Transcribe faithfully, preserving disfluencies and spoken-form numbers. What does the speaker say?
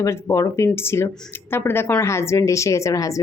বড় প্রিন্ট ছিল। তারপরে দেখো আমার হাজব্যান্ড এসে গেছে, আমার হাজব্যান্ড।